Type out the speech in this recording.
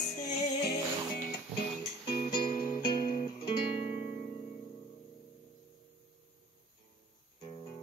Say.